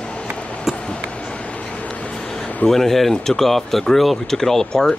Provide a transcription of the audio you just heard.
We went ahead and took off the grill. We took it all apart.